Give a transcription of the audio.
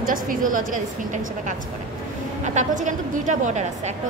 Just physiological sphincter হিসেবে কাজ করে। আর তারপর হচ্ছে কিন্তু দুইটা বর্ডার আছে, একটা।